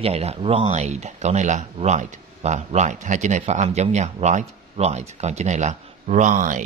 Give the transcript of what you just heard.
Dài là ride, còn này là right và right, hai chữ này phát âm giống nhau, right, right, còn chữ này là ride.